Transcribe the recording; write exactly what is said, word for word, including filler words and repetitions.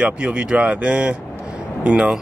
Y'all P O V drive in, you know.